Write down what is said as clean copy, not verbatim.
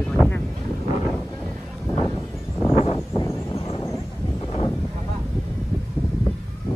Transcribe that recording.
你看。